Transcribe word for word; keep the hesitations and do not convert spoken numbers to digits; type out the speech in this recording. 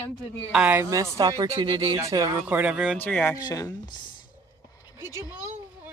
I missed opportunity to record everyone's reactions. Could you move?